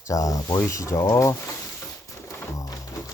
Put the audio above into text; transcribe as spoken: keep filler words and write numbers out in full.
자, 보이시죠? 어,